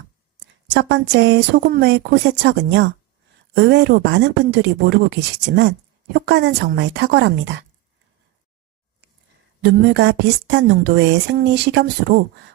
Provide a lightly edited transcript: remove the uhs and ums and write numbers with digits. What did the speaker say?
첫 번째 소금물 코 세척은요. 의외로 많은 분들이 모르고 계시지만 효과는 정말 탁월합니다. 눈물과 비슷한 농도의 생리식염수로